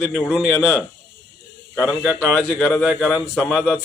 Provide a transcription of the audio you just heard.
निवडून येणं, कारण का काळाची गरज आहे, कारण समाजात.